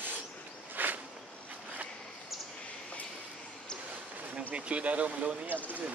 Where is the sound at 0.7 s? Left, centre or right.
Right.